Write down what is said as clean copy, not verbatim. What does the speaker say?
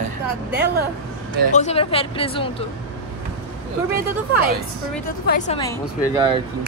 Da dela? É. Ou você prefere presunto? Por mim tanto faz. Por mim tanto faz também. Vamos pegar aqui.